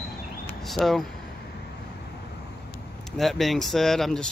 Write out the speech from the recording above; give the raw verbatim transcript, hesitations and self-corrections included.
So that being said, I'm just